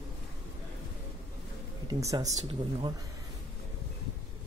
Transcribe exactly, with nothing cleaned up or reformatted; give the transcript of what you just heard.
Meetings are still going on.